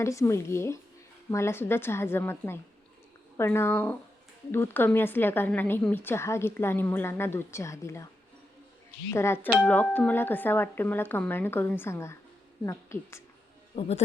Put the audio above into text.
मुलगी आहे, मलासुद्धा चहा जमत नाही, पण दूध कमी असल्याकारणाने मी चहा घेतला आणि मुलांना दूध चहा दिला. तर आजचा ब्लॉग तुम्हाला कसा वाटतो मला कमेंट करून सांगा नक्कीच. सोबत.